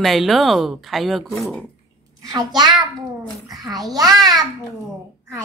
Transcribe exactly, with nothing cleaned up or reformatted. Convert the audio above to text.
ନାଇଲୋ ଖାଇବାକୁ। ଖାଇବୁ ଖାଇବୁ।